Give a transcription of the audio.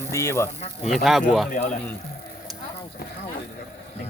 ดีบ่ หีท่าบัว เลี้ยวแหละ อืม เข้าสองเข้าเลยนะครับ